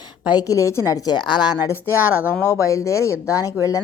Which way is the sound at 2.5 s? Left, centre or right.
Left.